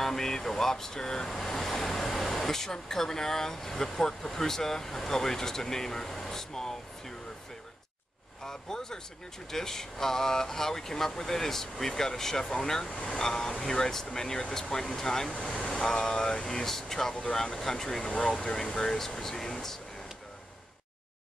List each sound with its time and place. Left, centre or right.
0.0 s speech: centre
8.5 s speech: centre
18.0 s speech: left